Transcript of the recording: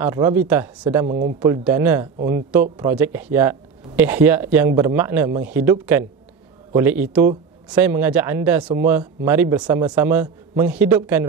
Ar-Rabitah sedang mengumpul dana untuk projek Ihya. Ihya yang bermakna menghidupkan. Oleh itu, saya mengajak anda semua mari bersama-sama menghidupkan.